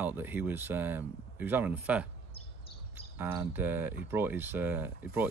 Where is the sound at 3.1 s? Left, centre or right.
Centre.